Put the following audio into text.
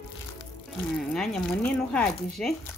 Umwanya munini uhagije.